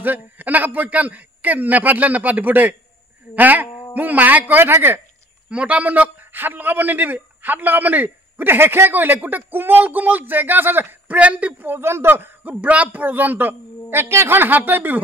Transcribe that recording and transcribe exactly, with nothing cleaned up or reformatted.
এনেকৈ পৰীক্ষা নেপাতিলে নেপাতিব দেই। হে, মোক মায়ে কৈ থাকে, মতা মানুহক হাত লগাব নিদিবি, হাত লগাব নিদিবি। গোটেই শেষে কৰিলে, গোটেই কোমল কোমল জেগা আছে, পেণ্টি পৰ্যন্ত, ব্ৰা পৰ্যন্ত একেখন হাতে।